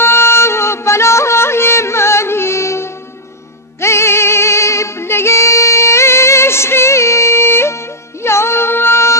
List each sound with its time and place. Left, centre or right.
0.0 s music: left